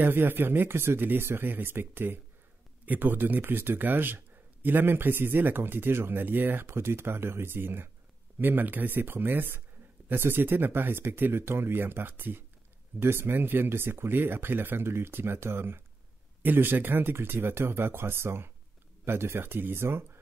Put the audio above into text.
Avait affirmé que ce délai serait respecté. Et pour donner plus de gages, il a même précisé la quantité journalière produite par leur usine. Mais malgré ses promesses, la société n'a pas respecté le temps lui imparti. 2 semaines viennent de s'écouler après la fin de l'ultimatum. Et le chagrin des cultivateurs va croissant. Pas de fertilisants,